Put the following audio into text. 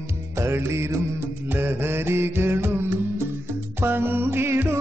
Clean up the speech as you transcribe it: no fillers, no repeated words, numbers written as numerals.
തളിരും ലഹരികളും പങ്കിടും.